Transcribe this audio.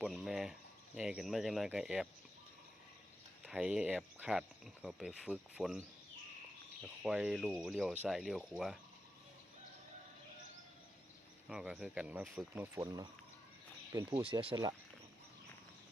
ก้นแม่ใหญ่ขึ้นมาจักหน่อยก็แอบ ไถแอบคาดเข้าไปฝึกฝน ก็ค่อยรู้เลี้ยวซ้ายเลี้ยวขวา เฮาก็คือกันมาฝึกมาฝนเนาะ เป็นผู้เสียสละ